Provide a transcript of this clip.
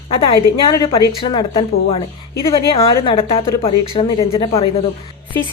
അതായത് ഞാനൊരു പരീക്ഷണം നടത്താൻ പോവാണ്, ഇതുവരെ ആരും നടത്താത്തൊരു പരീക്ഷണം നിരഞ്ജന പറയുന്നതും.